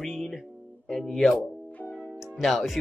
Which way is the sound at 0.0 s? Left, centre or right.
Centre.